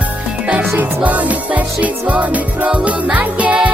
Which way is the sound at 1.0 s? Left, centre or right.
Right.